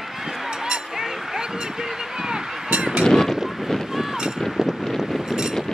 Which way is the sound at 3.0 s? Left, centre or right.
Centre.